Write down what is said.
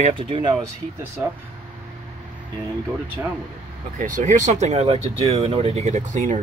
We have to do now is heat this up and go to town with it. Okay, so here's something I like to do in order to get a cleaner